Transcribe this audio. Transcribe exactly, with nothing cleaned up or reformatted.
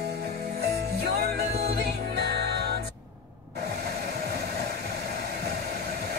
You're moving mountains.